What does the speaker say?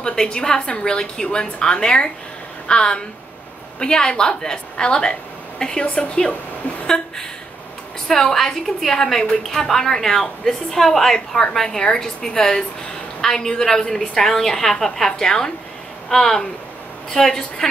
But they do have some really cute ones on there. But yeah, I love this. I love it. I feel so cute. So as you can see, I have my wig cap on right now. This is how I part my hair, just because I knew that I was going to be styling it half up, half down. So I just kind